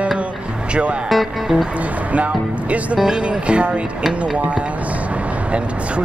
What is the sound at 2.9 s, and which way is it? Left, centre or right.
Speech, centre.